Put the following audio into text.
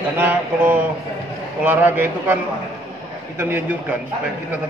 Karena kalau olahraga itu kan kita dianjurkan supaya kita